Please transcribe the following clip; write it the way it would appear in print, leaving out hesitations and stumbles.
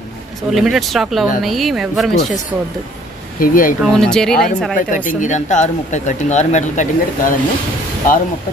So limited స్టాక్లో ఉన్నాయి, ఎవరు మిస్ చేసుకోవద్దు. Heavy item. అవును, జెరీ లైన్స్ అలా అయితే కటింగ్. ఇదంతా 6.30 కటింగ్, 6 మీటర్ల కటింగ్ అయితే కాదండి, 6.30.